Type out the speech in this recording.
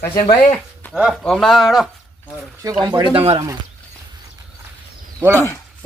કરશનભાઈ. હા. હમણાં હડો, શું કામ પડ્યું તમારામાં? બોલો.